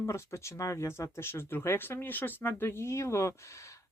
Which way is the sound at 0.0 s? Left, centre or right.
Left.